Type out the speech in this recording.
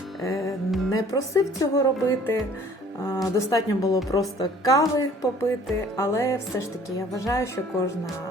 не просив цього робити. Достатньо було просто кави попити, але все ж таки я вважаю, що кожна